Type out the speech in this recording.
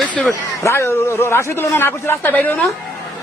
রাশিদুল না করছি রাস্তায় বাইরে না।